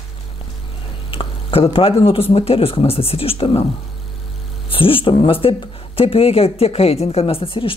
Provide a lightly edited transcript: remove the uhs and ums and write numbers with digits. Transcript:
Kad pradedam nuo tos materijos, kad mes atsirištumėm. Atsirištumėm. Mes taip reikia tiek kaitint, kad mes atsirištumėm.